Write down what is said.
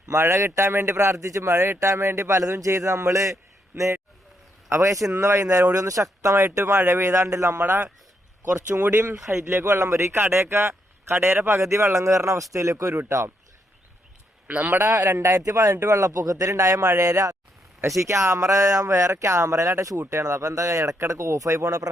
മഴ കിട്ടാൻ വേണ്ടി പ്രാർത്ഥിച്ച്, മഴ കിട്ടാൻ വേണ്ടി പലതും ചെയ്ത് നമ്മൾ. അപ്പോൾ ഗൈസ്, ഇന്ന് വൈകുന്നേരം കൂടി ഒന്ന് ശക്തമായിട്ട് മഴ പെയ്താണ്ടില്ല നമ്മുടെ കുറച്ചും കൂടിയും ഹൈറ്റിലേക്ക് വെള്ളം വരും. ഈ കടയുടെ പകുതി വെള്ളം കയറുന്ന അവസ്ഥയിലേക്ക് വരും കേട്ടോ. നമ്മുടെ 2018 വെള്ളപ്പൊക്കത്തിലുണ്ടായ മഴയില. പക്ഷേ ഈ ക്യാമറ ഞാൻ വേറെ ക്യാമറയിലായിട്ട് ഷൂട്ട് ചെയ്യണത്. അപ്പൊ എന്താ ഇടക്കിടക്ക് ഓഫായി പോണ.